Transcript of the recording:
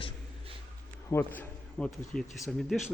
От є ті самі дишла.